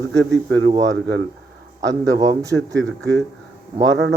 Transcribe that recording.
நற்கதி பெறுவார்கள். அந்த வம்சத்திற்கு மரண.